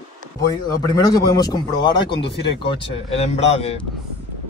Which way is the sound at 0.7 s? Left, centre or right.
Centre.